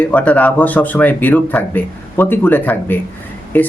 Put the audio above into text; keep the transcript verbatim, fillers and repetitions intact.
অর্থাৎ আবহাওয়া সবসময় বিরূপ থাকবে, প্রতিকূলে থাকবে।